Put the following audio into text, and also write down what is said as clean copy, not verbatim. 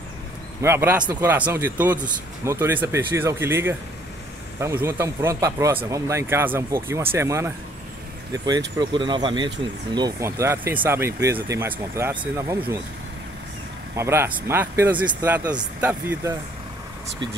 Meu abraço no coração de todos. Motorista PX é o que liga. Tamo junto, tamo pronto pra próxima. Vamos dar em casa um pouquinho, uma semana. Depois a gente procura novamente um novo contrato. Quem sabe a empresa tem mais contratos e nós vamos juntos. Um abraço. Marco pelas estradas da vida. Despedir.